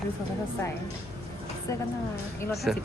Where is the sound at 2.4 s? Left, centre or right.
Centre.